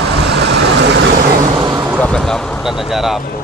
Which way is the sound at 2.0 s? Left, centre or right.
Centre.